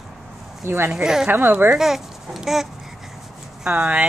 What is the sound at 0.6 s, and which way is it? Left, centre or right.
Speech, right.